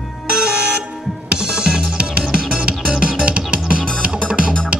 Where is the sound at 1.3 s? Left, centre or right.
Centre.